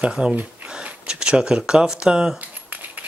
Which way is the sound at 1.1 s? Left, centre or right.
Centre.